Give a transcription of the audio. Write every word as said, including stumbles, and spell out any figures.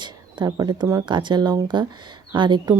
তারপরে তোমার কাঁচা লঙ্কা আর একটু।